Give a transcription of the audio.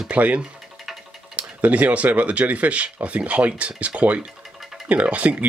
To play in. The only thing I'll say about the Gellyfish, I think height is quite, you know, I think